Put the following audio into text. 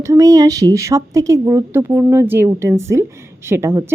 প্রথমেই আসি সবথেকে গুরুত্বপূর্ণ যে ইউটেন্সিল, সেটা হচ্ছে।